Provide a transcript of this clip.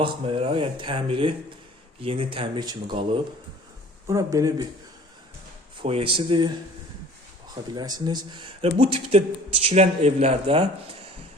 Baxmayaraq, yəni təmiri yeni təmir kimi qalıb. Bura belə bir foyesidir. Baxa bilərsiniz. Yəni bu tipdə tikilən evlərdə.